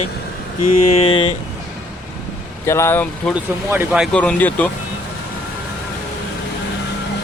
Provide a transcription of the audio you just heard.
की त्याला थोडंसं मॉडिफाय करून देतो.